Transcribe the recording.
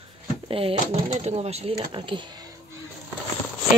¿Dónde tengo vaselina? Aquí.